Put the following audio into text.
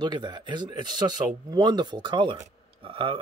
Look at that. Isn't it's just a wonderful color.